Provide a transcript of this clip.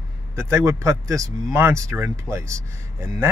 that they would put this monster in place. And